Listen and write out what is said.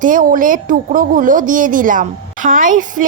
ওলের টুকরোগুলো দিয়ে দিলাম। হাই।